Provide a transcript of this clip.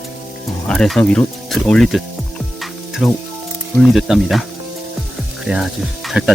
아래에서 위로 들어 올리듯 땁니다. 그래야 아주 잘.